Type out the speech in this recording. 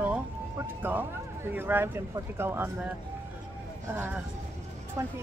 Portugal. We arrived in Portugal on the